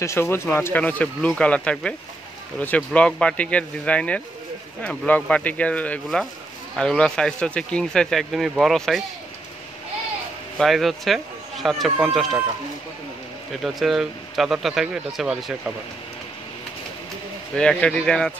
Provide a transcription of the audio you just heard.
সবুজ, মাঝখানে হচ্ছে ব্লু কালার থাকবে। এটা হচ্ছে ব্লক বাটিকের ডিজাইনের, হ্যাঁ ব্লক বাটিকের এগুলা। আর এগুলোর সাইজটা হচ্ছে কিং সাইজ, একদমই বড় সাইজ। প্রাইস হচ্ছে 750 টাকা। এটা হচ্ছে চাদরটা থাকবে, এটা হচ্ছে বালিশের কাভার। তো এই একটা ডিজাইন আছে।